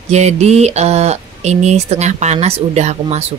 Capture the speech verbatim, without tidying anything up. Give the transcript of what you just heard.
Jadi uh, ini setengah panas udah aku masuk.